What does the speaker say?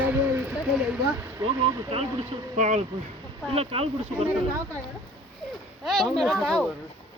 ಹೋಗು ಹೋಗು, ಕಾಲು ಬಿಡಿಸು. ಇಲ್ಲ, ಕಾಲು ಬಿಡಿಸು, ಬರ್ತದೆ. ಏ, ಮೇರಾ ಗಾವ್.